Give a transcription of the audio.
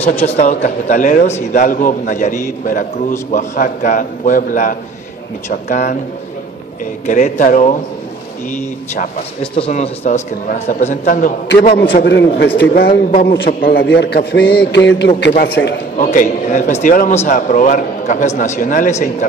Ocho estados cafetaleros: Hidalgo, Nayarit, Veracruz, Oaxaca, Puebla, Michoacán, Querétaro y Chiapas. Estos son los estados que nos van a estar presentando. ¿Qué vamos a ver en el festival? ¿Vamos a paladear café? ¿Qué es lo que va a hacer? Ok, en el festival vamos a probar cafés nacionales e internacionales.